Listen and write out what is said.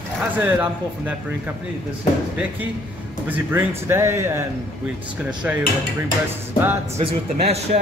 How's it? I'm Paul from That Brewing Company. This is Becky. We're busy brewing today and we're just going to show you what the brewing process is about. Busy with the masher.